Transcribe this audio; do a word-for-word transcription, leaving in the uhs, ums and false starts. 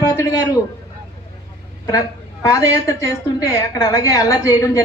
పాత్రుడు గారు ప్ర- పాదయాత్ర చేస్తుంటే అక్కడ అలాగే అల్లరి చేయడం జరిగింది.